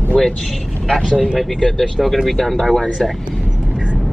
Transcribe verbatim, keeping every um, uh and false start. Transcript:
Which actually might be good. They're still gonna be done by Wednesday.